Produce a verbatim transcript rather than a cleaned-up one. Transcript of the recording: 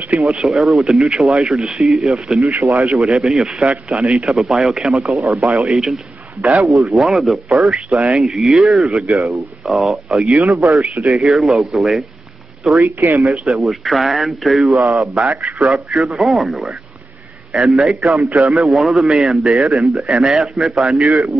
Whatsoever with the neutralizer to see if the neutralizer would have any effect on any type of biochemical or bioagent? That was one of the first things years ago. Uh, a university here locally, three chemists that was trying to uh, back structure the formula. And they come to me, one of the men did, and, and asked me if I knew it.